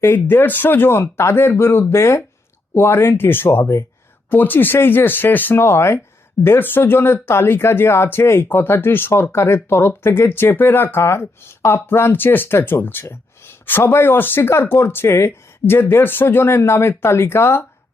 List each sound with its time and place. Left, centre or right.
0.0 s speech: left
4.3 s speech: left